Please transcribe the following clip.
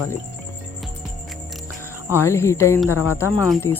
oil heat అయిన తర్వాత మనం